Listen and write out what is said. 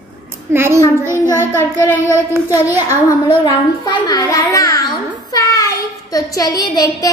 मैं भी हम तो एंजॉय करते रहेंगे, लेकिन चलिए अब हम लोग राउंड 5, हमारा राउंड 5, तो चलिए देखते।